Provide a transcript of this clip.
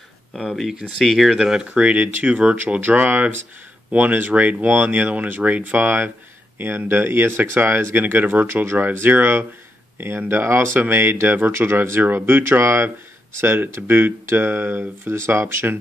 But you can see here that I've created two virtual drives. One is RAID 1, the other one is RAID 5, and ESXi is going to go to virtual drive 0. And I also made virtual drive 0 a boot drive, set it to boot for this option.